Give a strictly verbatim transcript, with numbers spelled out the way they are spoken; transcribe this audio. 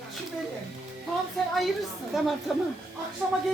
Şu benim. Tamam, sen ayırırsın. Tamam tamam. Akşama gel.